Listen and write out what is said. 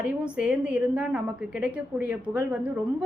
அறிவும் சேர்ந்து இருந்தால் நமக்கு கிடைக்கக்கூடிய புகழ் வந்து ரொம்ப.